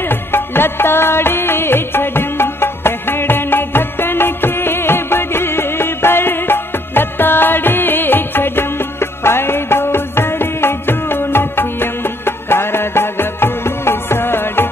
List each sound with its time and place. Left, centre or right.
0.1 s music: left